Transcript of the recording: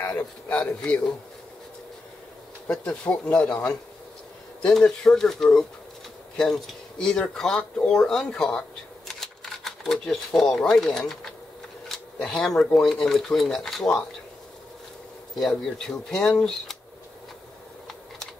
Out of view. Put the nut on. Then the trigger group can either cocked or uncocked will just fall right in, the hammer going in between that slot. You have your two pins.